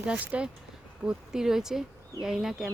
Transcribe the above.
গাছটায় ভর্তি রয়েছে, জানি না কেমন।